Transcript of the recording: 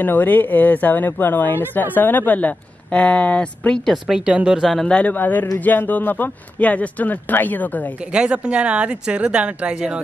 പിന്നെ ഒരു 7 അപ്പ് ആണ് വാങ്ങിയത്. 7 അപ്പ് അല്ല, സ്പ്രൈറ്റോ എന്തോ ഒരു സാധനം. എന്തായാലും അതൊരു രുചിയാന്ന് തോന്നുന്നു. അപ്പം യാ ജസ്റ്റ് ഒന്ന് ട്രൈ ചെയ്ത് നോക്കാം ഗൈസ്. അപ്പം ഞാൻ ആദ്യം ചെറുതാണ് ട്രൈ ചെയ്യണം.